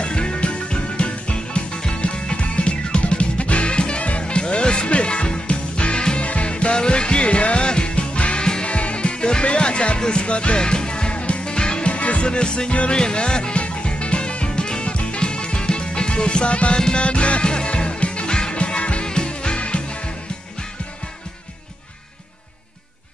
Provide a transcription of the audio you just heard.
Aspetta, t'arricchì, eh? Ti piaci a discoteca? Ci sono i signorini, eh? Tu sa banana.